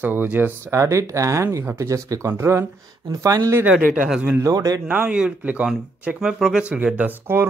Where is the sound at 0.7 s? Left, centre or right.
Right.